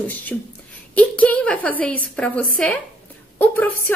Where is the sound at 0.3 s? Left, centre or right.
Centre.